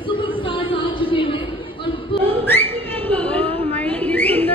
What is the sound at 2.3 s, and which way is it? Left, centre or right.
Whistling, centre.